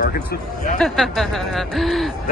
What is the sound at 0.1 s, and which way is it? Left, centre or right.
Speech, left.